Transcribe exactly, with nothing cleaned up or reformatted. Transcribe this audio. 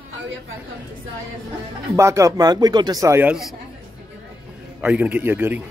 Hurry up and come to Sawyer's, man. Back up, man. We go to Sawyer's. Are you gonna get you a goodie?